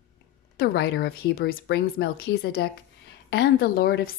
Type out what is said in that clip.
The writer of Hebrews brings Melchizedek and the Lord of